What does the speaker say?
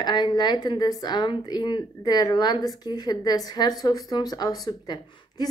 Ein leitendes Amt in der Landeskirche des Herzogtums ausübte.